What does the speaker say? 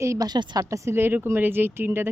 এই বাসার ছাদটা ছিল এরকমের, এই যে টিনটা।